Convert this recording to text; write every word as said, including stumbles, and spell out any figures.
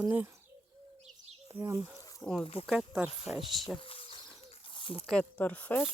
Вони прям, о, букет парфе ще. Букет парфе.